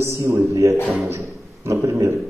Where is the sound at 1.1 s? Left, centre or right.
Right.